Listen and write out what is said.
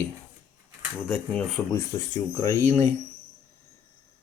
Видатні особистості України.